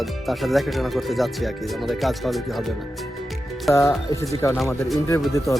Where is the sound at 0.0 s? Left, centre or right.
Centre.